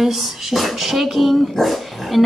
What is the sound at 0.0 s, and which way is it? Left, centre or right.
A woman's voice, centre.